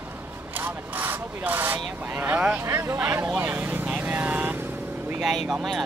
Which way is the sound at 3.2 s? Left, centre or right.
Centre.